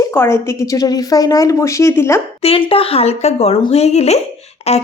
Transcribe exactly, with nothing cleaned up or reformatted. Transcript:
কড়াইতে কিছুটা refine oil বসিয়ে দিলাম। তেলটা হালকা গরম হয়ে গেলে এক।